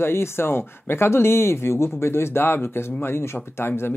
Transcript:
Aí são Mercado Livre, o Grupo B2W, que é Submarino, Shoptimes.